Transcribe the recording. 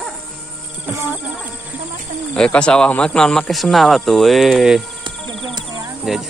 Ka sawah mah naon make sendal atuh we.